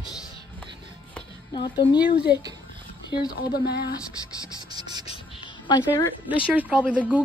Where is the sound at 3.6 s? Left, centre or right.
Left.